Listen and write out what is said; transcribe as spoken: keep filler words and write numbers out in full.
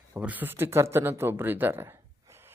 ಒಬ್ಬರು ಸೃಷ್ಟಿಕರ್ತನಂತ ಒಬ್ಬರು ಇದ್ದಾರೆ.